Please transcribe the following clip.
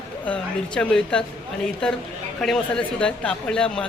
मिरच्या मिळतात आणि इतर खडे मसालेसुद्धा आहेत. तर आपल्या.